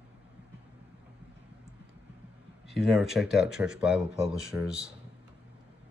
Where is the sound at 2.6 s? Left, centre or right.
Centre.